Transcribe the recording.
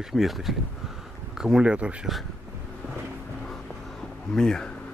Мест, если аккумулятор сейчас у меня.